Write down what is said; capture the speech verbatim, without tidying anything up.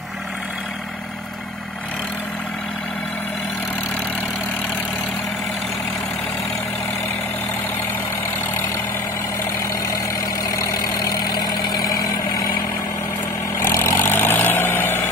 (no speech)